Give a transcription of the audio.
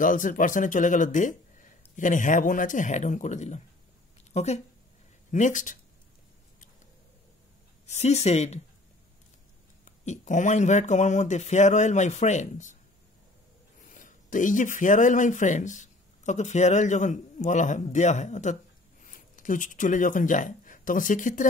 গার্লসের পার্সনে চলে গেল দে, এখানে have on আছে, হ্যাড ওন করে দিলাম। Okay, next, she said, comma invert কমার মধ্যে, "Farewell, my friends." তো এই যে farewell my friends, okay, farewell যখন বলা হয়, দেওয়া হয়, অর্থাৎ কেউ চলে যখন যায়, তখন সেক্ষেত্রে।